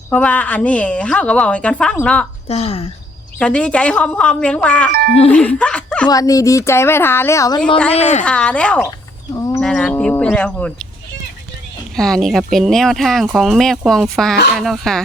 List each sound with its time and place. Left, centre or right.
0.1 s speech: centre
2.5 s speech: left
3.3 s speech: centre
6.1 s a woman's voice: centre
7.9 s speech: left
8.2 s speech: centre
9.3 s livestock: centre
9.6 s speech: centre
11.9 s speech: centre